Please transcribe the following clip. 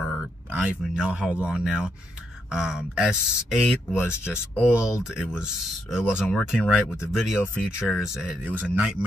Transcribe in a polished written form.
I don't even know how long now. S8 was just old. It wasn't working right with the video features. It was a nightmare.